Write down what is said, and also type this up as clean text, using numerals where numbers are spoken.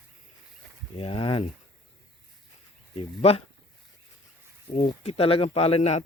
Yan. Diba? Okay talagang palay natin.